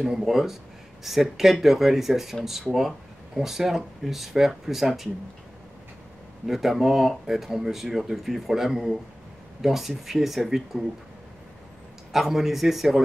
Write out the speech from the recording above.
Nombreuses, cette quête de réalisation de soi concerne une sphère plus intime, notamment être en mesure de vivre l'amour, densifier sa vie de couple, harmoniser ses